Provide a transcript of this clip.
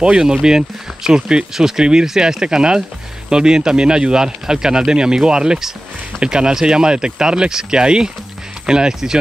Apoyo, no olviden suscribirse a este canal, no olviden también ayudar al canal de mi amigo Arlex. El canal se llama Detectarlex, que ahí en la descripción.